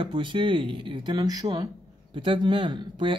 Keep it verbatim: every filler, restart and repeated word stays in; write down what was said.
Policiers, ils étaient même chauds, hein. Peut-être même prêts.